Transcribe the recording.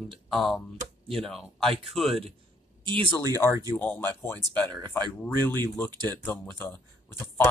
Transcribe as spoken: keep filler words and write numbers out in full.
Um, you know, I could easily argue all my points better if I really looked at them with a with a fine.